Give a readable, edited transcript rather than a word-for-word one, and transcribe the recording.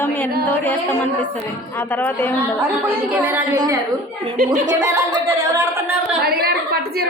ఎంతో చేస్తాం అనిపిస్తుంది, ఆ తర్వాత ఏముండదు. కెమెరాలు పెట్టారు, కెమెరాలు పెట్టారు, ఎవరు ఆడుతున్నారు? మణిగారికి పట్టు చీర.